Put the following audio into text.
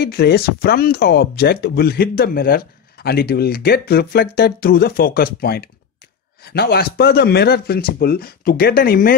Rays from the object will hit the mirror and it will get reflected through the focus point. Now, as per the mirror principle, to get an image